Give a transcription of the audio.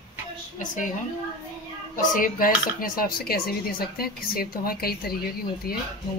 ऐसे ही हम और शेप गाइस अपने हिसाब से कैसे भी दे सकते हैं। शेप तो हमारे कई तरीके की होती है।